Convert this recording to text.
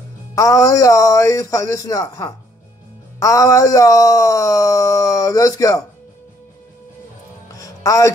I'm alive. Listen up, huh? I'm alive. Let's go. I